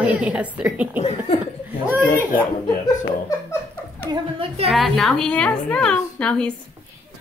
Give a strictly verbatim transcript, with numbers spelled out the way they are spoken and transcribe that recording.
He has three. He hasn't licked that one yet, so. You haven't looked at Uh, now he has now. Now he's.